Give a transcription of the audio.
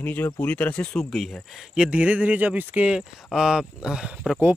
जो है पूरी तरह से सूख गई है। ये धीरे धीरे जब इसके प्रकोप।